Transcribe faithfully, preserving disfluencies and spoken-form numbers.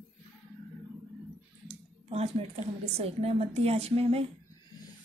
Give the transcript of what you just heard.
पाँच मिनट तक हमें सेकना है मध्य आंच में हमें।